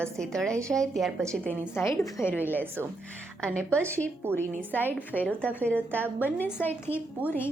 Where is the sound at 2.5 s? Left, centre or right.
Right.